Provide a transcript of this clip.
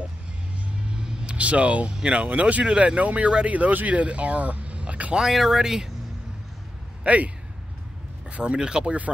So, you know, and those of you that know me already, those of you that are a client already, hey, refer me to a couple of your friends.